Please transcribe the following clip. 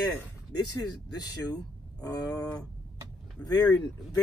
Yeah, this is the shoe. Very, very.